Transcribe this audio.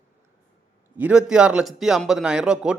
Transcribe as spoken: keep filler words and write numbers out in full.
இருபத்தி ஆறு லட்சத்தி ஐம்பதனாயிரம் ரூபா கோட்.